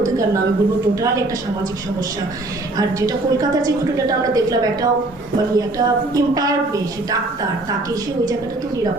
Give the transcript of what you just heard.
অধিকার না, আমি বলবো টোটালি একটা সামাজিক সমস্যা। আর যেটা কলকাতার যে ঘটনাটা আমরা দেখলাম, একটা মানে একটা এম্পায়ার্ড মেয়ে, সে ডাক্তার, তাকে সে ওই জায়গাটা তো নিরাপদ।